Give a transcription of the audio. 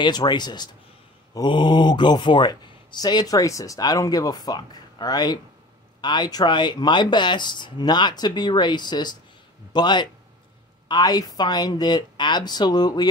It's racist. Oh, go for it. Say it's racist. I don't give a fuck. All right? I try my best not to be racist, but I find it absolutely